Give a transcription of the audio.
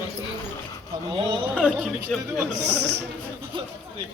Kilik yapıyor.